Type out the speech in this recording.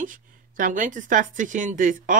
So I'm going to start stitching this.